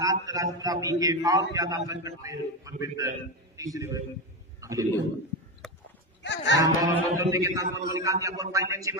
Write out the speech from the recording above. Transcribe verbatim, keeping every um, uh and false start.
Rajpura B के और ज्यादा संकट में मनविंदर तीसरे अगले बॉल। बॉल खूबसूरती के साथ बॉल को निकाल दिया, बॉल फाइन।